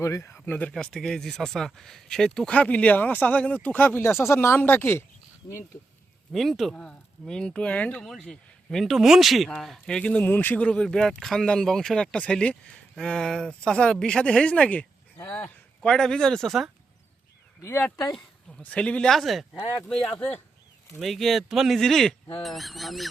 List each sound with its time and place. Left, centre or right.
0.0 s speech: left
0.4 s speech: centre
0.7 s speech: centre; by 5.0 s left
6.3 s speech: centre
6.8 s speech: centre
8.0 s speech: centre; by 15.5 s left
15.8 s speech: centre
17.6 s speech: left
18.0 s speech: centre
21.0 s speech: centre